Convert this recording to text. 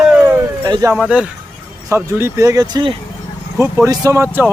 এই যে আমাদের সব জুড়ি পেয়ে গেছি, খুব পরিশ্রম হচ্ছে।